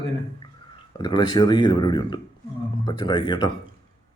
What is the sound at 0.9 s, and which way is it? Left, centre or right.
Speech, centre.